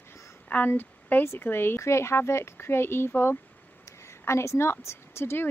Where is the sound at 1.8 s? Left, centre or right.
Left.